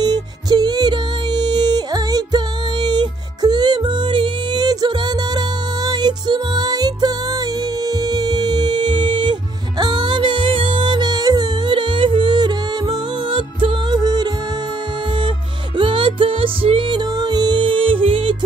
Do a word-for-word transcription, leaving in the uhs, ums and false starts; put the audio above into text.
嫌い会いたい、曇り空ならいつも会いたい。雨雨降れ降れもっと降れ、私のいい人。